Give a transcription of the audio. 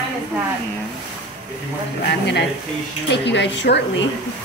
I'm gonna take you guys shortly.